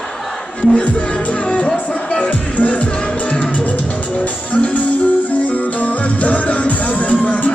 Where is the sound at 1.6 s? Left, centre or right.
Left.